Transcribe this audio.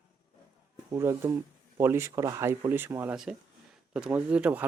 পুরো একদম পলিশ করা, হাই পলিশ মাল আছে। তো তোমাদের যদি এটা ভালো।